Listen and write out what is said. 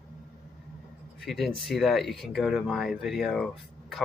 If you didn't see that, you can go to my video.